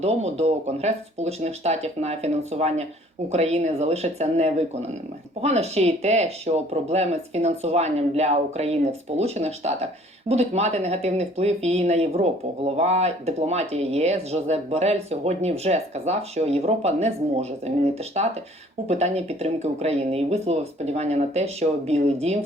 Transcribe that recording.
Дому, до Конгресу Сполучених Штатів на фінансування України залишаться невиконаними. Погано ще й те, що проблеми з фінансуванням для України в Сполучених Штатах будуть мати негативний вплив і на Європу. Голова дипломатії ЄС Жозеп Борель сьогодні вже сказав, що Європа не зможе замінити Штати у питанні підтримки України, і висловив сподівання на те, що Білий дім.